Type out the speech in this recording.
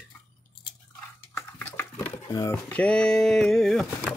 Okay.